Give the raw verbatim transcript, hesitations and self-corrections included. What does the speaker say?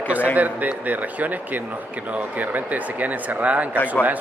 Cosas de, de, de regiones que, no, que, no, que de repente se quedan encerradas, encapsuladas.